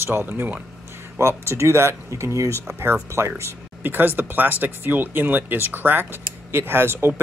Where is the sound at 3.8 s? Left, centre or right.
Right.